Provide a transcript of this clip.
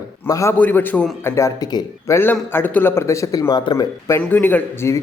മഹാഭൂരിപക്ഷവും അന്റാർട്ടിക്കയിൽ. വെള്ളം അടുത്തുള്ള പ്രദേശത്തിൽ മാത്രമേ പെൻഗ്വിനുകൾ ജീവിക്കൂ.